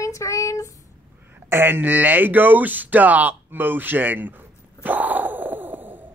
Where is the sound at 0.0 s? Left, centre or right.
Left.